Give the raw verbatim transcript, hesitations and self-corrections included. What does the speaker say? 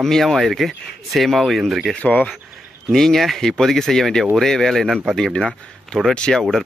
கம்மியாகவும் ஆயிருக்கு, சேமாகவும் இருந்திருக்கு. ஸோ நீங்கள் இப்போதைக்கு செய்ய வேண்டிய ஒரே வேலை என்னன்னு பார்த்தீங்க அப்படின்னா தொடர்ச்சியாக உடற்.